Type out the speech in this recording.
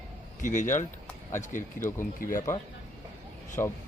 কি রেজাল্ট, আজকের কীরকম কী ব্যাপার সব।